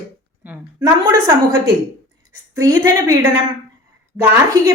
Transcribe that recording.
നമ്മുടെ സമൂഹത്തിൽ സ്ത്രീധന പീഡനം, ഗാർഹിക